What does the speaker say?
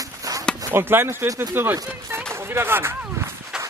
Und kleine Schritte zurück. Und wieder ran.